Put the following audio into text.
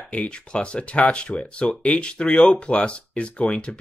H plus attached to it. So H3O plus is going to